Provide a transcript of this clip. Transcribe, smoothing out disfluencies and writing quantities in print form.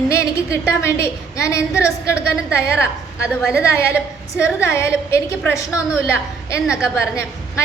നിന്നെ എനിക്ക് കിട്ടാൻ വേണ്ടി ഞാൻ എന്ത് റിസ്ക് എടുക്കാനും തയ്യാറാ. അത് വലുതായാലും ചെറുതായാലും എനിക്ക് പ്രശ്നമൊന്നുമില്ല എന്നൊക്കെ പറഞ്ഞ്.